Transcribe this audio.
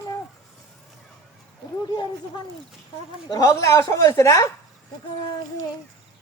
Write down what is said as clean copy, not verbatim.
রুটি আর পানি। তোর হগলে আর সময় হয়েছে না?